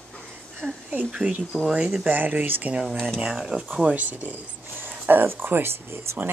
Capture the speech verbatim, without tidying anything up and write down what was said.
Hi, pretty boy. The battery's gonna run out. Of course it is. Of course it is. When